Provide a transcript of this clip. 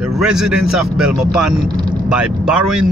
The residents of Belmopan, by borrowing